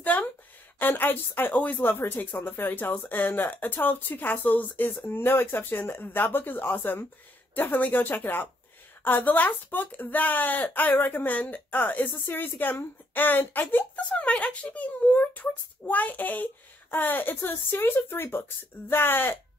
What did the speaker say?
Them. And I always love her takes on the fairy tales, and A Tale of Two Castles is no exception. That book is awesome. Definitely go check it out. The last book that I recommend is a series again, and I think this one might actually be more towards YA. It's a series of 3 books that